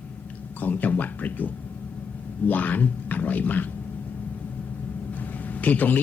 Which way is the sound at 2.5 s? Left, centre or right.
Left.